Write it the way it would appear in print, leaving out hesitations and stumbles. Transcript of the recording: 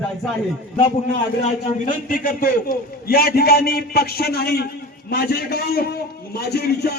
जायचं आहे. पुन्हा पुन्हा आग्रहाची विनंती करतो, या ठिकाणी पक्ष नाही, माझे गाव माझे विचार.